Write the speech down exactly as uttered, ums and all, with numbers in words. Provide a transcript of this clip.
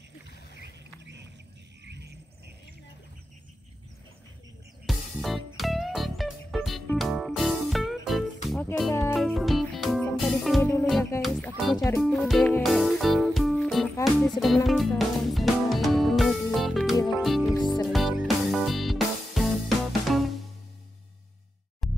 Oke guys, sampai di sini dulu ya guys. Aku mau cari tude. Terima kasih sudah menonton. Sampai ketemu di video aku selanjutnya.